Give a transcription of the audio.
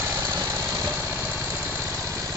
(no speech)